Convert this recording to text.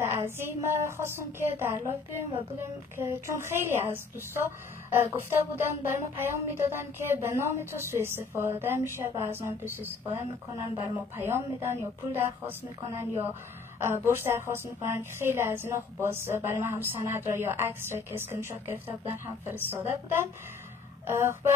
از این ما خواستم که در live بیایم و بگم که چون خیلی از دوستا گفته بودن، برای ما پیام می‌دادن که به نام تو سوء استفاده می‌شه و از نام تو سوء استفاده می‌کنن، بر ما پیام می‌دن یا پول درخواست می‌کنن یا بورس درخواست می‌کنن، که خیلی از اینا خب باز برای ما هم سند را یا عکس را که اسکرین شات گرفته بودن هم فرستاده بودن. خب.